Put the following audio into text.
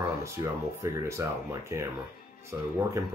Promise you I'm gonna figure this out with my camera. So work in